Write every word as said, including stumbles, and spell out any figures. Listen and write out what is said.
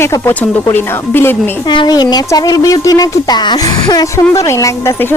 Makeup পছন্দ করি না, বিলিভ মি। আরে ন্যাচারাল বিউটি নাকি তা সুন্দরই লাগতাছে।